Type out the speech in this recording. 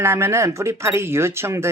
하면은 뿌리파리 유충들.